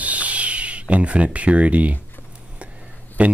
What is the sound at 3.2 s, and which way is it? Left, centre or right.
Speech, right.